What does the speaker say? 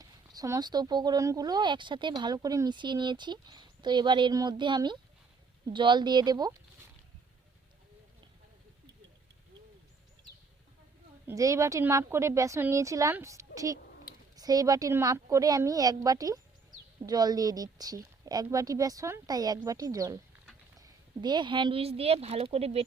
সমস্ত উপকরণগুলো একসাথে ভালো করে মিশিয়ে নিয়েছি। তো এবার এর মধ্যে আমি জল দিয়ে দেব। যেই বাটির মাপ করে বেসন নিয়েছিলাম ঠিক সেই বাটির মাপ করে আমি এক বাটি জল দিয়ে দিচ্ছি। এক বাটি বেসন, তাই এক বাটি জল দিয়ে হ্যান্ড which দিয়ে ভালো করে।